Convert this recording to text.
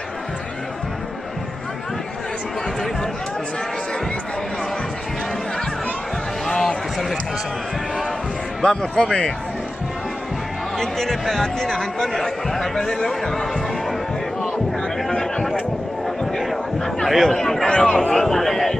Ah, que están descansando. Vamos, come. ¿Quién tiene pegatinas, Antonio? Para pedirle una. Adiós.